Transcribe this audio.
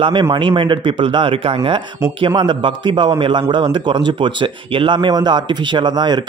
எல்லாமே money minded people தான் இருக்காங்க. முக்கியமாக அந்த பக்தி பாவம் எல்லாம் கூட வந்து குறைஞ்சி போச்சு. எல்லாமே வந்து ஆர்டிஃபிஷியலாக தான் இருக்குது.